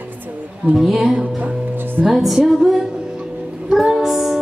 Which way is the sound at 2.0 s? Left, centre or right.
Centre.